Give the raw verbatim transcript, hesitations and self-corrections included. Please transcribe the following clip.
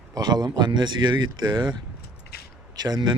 Bakalım, annesi geri gitti. Kendinden.